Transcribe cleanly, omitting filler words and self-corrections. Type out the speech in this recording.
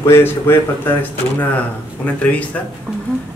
Se puede pactar una entrevista.